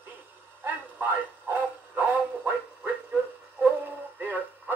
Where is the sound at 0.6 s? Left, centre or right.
Right.